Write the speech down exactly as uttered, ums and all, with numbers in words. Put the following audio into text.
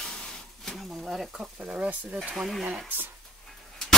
I'm gonna let it cook for the rest of the twenty minutes.